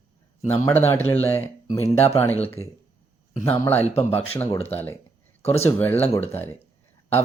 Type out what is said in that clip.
നമ്മുടെ നാട്ടിലുള്ള മിണ്ടാപ്രാണികൾക്ക് നമ്മൾ അല്പം ഭക്ഷണം കൊടുത്താൽ, കുറച്ച് വെള്ളം കൊടുത്താൽ.